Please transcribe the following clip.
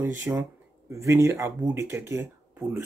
Constitution, venir à bout de quelqu'un pour le.